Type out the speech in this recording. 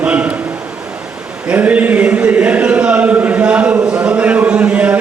மண். எனவே இங்கு எந்த ஏற்றத்தாழ்வும் இல்லாத ஒரு சமதர்ம பூமியாக.